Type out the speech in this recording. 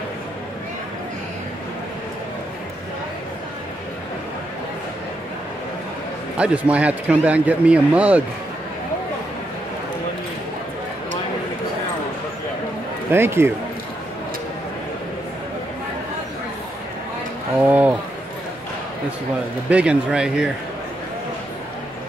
I just might have to come back and get me a mug. Thank you. Oh, this is one of the big ones right here.